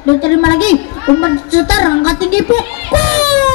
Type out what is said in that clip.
Diterima lagi umpan cetar angkat tinggi pukul.